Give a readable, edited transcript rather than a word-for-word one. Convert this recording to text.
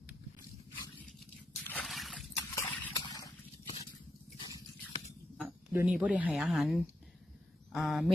เดี๋ยวนี้บ่ได้ให้อาหาร